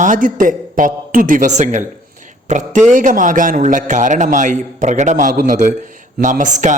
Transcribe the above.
ആദ്യത്തെ 10 ദിവസങ്ങൾ പ്രത്യേകമാകാനുള്ള കാരണമായി പ്രകടമാകുന്നത് നമസ്കാരം.